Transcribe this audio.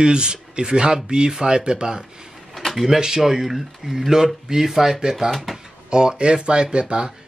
Use, if you have B5 paper, you make sure you load B5 paper or A5 paper.